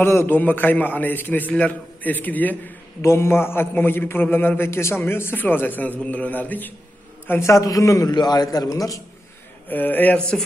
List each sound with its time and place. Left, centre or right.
0.0 s a man's voice: left
0.4 s a man's voice: left
3.0 s a man's voice: left
4.6 s a man's voice: left
7.2 s a man's voice: left
7.5 s a man's voice: left
9.7 s a man's voice: left